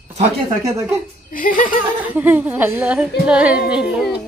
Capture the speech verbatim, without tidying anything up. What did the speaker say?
Thở kia, thở kia, thở kia. Lên lên lên.